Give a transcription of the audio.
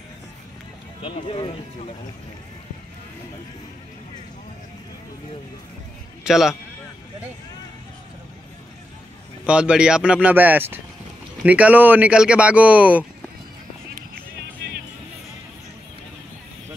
चला, बहुत बढ़िया, अपना अपना बेस्ट निकालो, निकल के भागो।